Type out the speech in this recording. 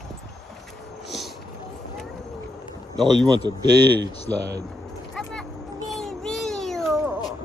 Oh, you want the big slide.